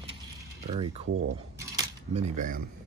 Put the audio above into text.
Very cool minivan.